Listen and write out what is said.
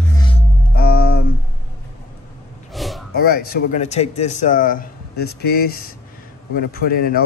All right, so we're gonna take this piece. We're gonna put in an